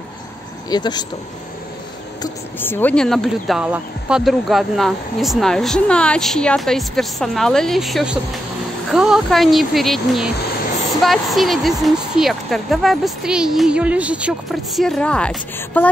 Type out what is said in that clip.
Это что? Тут сегодня наблюдала. Подруга одна, не знаю, жена чья-то из персонала или еще что-то. Как они перед ней схватили дезинфектор. Давай быстрее ее лежачок протирать.